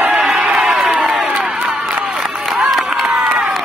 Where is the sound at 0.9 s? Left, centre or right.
Centre.